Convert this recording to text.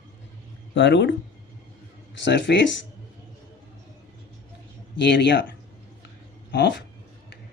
Curved surface area of.